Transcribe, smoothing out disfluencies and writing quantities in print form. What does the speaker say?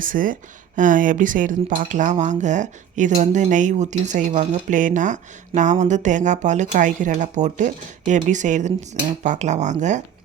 எப்படி செய்கிறதுன்னு பார்க்கலாம் வாங்க. இது வந்து நெய் ஊற்றியும் செய்வாங்க ப்ளெயினாக. நான் வந்து தேங்காய் பால் காய்கறி எல்லாம் போட்டு எப்படி செய்கிறதுன்னு பார்க்கலாம் வாங்க.